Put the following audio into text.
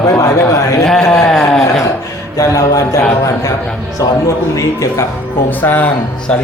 บ๊ายบายบ๊ายบาย ครับ จารย์ลาวันจารย์ลาวันครับ ครับ สอนนวดพรุ่งนี้เกี่ยวกับโครงสร้างสรี